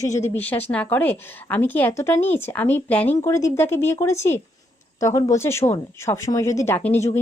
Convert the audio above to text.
যদি বিশ্বাস না করে, আমি কি এতটা নিচ? আমি প্ল্যানিং করে দীপদাকে বিয়ে করেছি? তখন বলছে শোন, সবসময় যদি ডাকিনী যুগিনী।